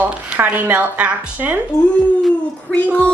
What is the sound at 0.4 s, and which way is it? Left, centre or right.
A woman's voice, right.